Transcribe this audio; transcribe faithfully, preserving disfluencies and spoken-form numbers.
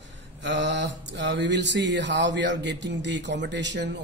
Uh, uh, we will see how we are getting the commutation.